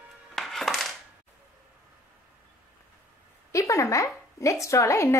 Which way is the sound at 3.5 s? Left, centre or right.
Left.